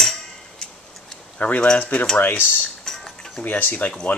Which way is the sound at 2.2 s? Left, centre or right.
Left.